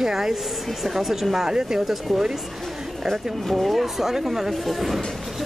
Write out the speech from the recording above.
Reais essa calça de malha, tem outras cores. Ela tem um bolso, olha como ela é fofa.